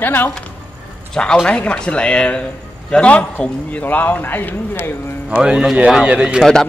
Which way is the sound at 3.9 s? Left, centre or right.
Left.